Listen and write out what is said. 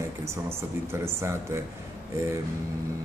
Che sono state interessate.